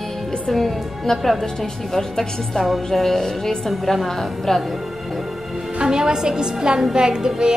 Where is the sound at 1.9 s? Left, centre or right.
Centre.